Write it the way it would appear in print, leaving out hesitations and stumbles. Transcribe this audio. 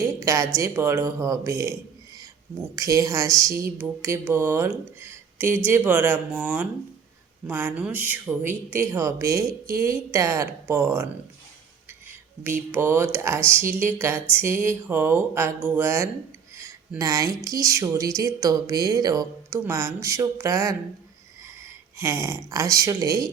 কাজে বড় হবে। মুখে হাসি, বুকে বল, তেজে ভরা মন, মানুষ হইতে হবে এই তার পণ। বিপদ আসিলে কাছে হও আগুয়ান, নাই কি শরীরে তবে রক্ত মাংস প্রাণ। হ্যাঁ, আসলেই।